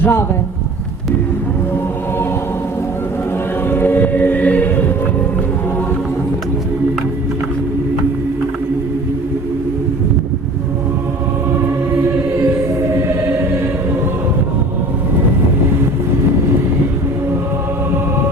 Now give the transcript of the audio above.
Держави.